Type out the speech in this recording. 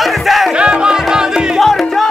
से। जय माता दी। जोर।